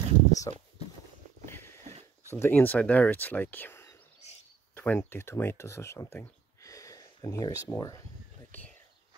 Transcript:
So the inside there, it's like 20 tomatoes or something, and here is more like.